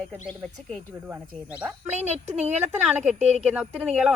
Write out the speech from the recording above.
എന്തെങ്കിലും വെച്ച് കയറ്റി വിടുവാണ് ചെയ്യുന്നത്. നമ്മൾ ഈ നെറ്റ് നീളത്തിലാണ് കെട്ടിയിരിക്കുന്നത്, ഒത്തിരി നീളം.